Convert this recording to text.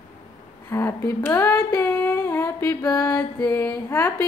Happy birthday, happy birthday, happy.